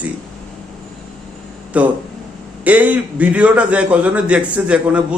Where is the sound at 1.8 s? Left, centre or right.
Centre.